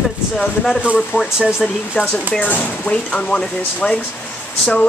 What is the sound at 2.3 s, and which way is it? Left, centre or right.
Speech, left.